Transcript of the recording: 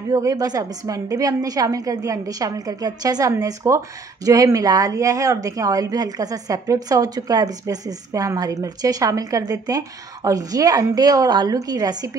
भी हो गई। बस अब इसमें अंडे भी हमने शामिल कर दिए। अंडे शामिल करके अच्छा सा हमने इसको जो है मिला लिया है। और देखें ऑयल भी हल्का सा सेपरेट सा हो चुका है। अब इसमें हम हरी मिर्चें शामिल कर देते हैं। और ये अंडे और आलू की रेसिपी।